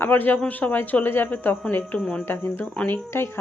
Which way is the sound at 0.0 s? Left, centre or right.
Left.